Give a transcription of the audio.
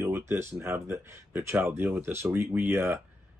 With this and have their child deal with this. So we